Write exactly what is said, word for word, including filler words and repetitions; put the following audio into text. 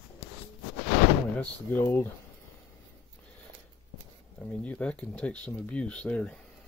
Anyway, that's the good old, I mean, you, that can take some abuse there.